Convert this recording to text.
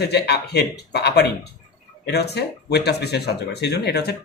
যে হেড বা আপার ইন্ড, এটা হচ্ছে ওয়েট ট্রান্সমিশনে সাহায্য করে, সেই জন্য এটা হচ্ছে।